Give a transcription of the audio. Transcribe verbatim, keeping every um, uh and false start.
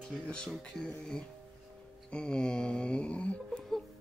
It's okay. Oh.